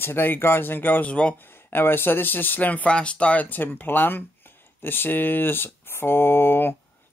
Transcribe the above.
Today, guys and girls, as well. Anyway, so this is SlimFast Dieting Plan. This is for